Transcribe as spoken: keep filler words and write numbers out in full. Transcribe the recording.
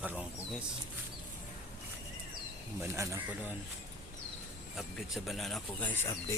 Talong ko, guys. Banana ko doon. Update sa banana ko, guys. Update.